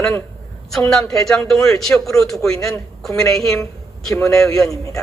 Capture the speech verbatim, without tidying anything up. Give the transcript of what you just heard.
성남 대장동을 지역구로 두고 있는 국민의힘 김은혜 의원입니다.